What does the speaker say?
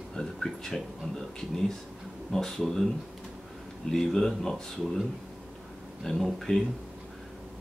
A quick check on the kidneys, not swollen, liver not swollen, and no pain.